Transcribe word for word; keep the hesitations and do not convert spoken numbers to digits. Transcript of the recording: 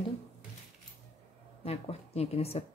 Dá uma cortinha aqui nessa.